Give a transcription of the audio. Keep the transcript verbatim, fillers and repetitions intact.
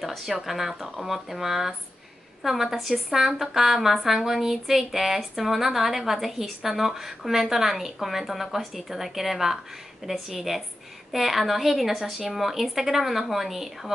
としようかなと思ってます。そう、また出産とか、まあ、産後について質問などあれば、ぜひ下のコメント欄にコメント残していただければ嬉しいです。で、あのヘイリーの写真もインスタグラムの方に。